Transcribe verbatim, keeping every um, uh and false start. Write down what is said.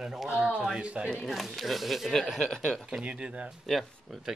An order to these Oh, are you things. kidding? I'm sure you did. Can you do that? Yeah, we'll take.